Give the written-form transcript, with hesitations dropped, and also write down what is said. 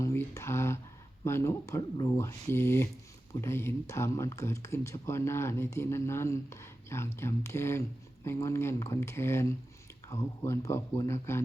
viddhā manubrūhaye. ผู้ใดเห็นธรรมอันเกิดขึ้นเฉพาะหน้าในที่นั้นๆ อย่างแจ่มแจ้ง ไม่ง่อนแง่นคลอนแคลน เขาควรพอกพูนอาการ